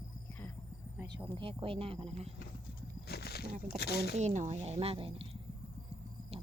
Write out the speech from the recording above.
ค่ะ มาชมแค่กล้วยนาคนะคะ นาคเป็นตระกูลที่หน่อใหญ่มากเลยเนี่ย